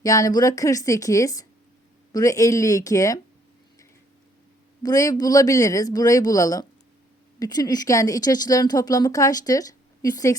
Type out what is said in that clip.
Yani bura 48, bura 52. Burayı bulabiliriz. Burayı bulalım. Bütün üçgende iç açıların toplamı kaçtır? 180.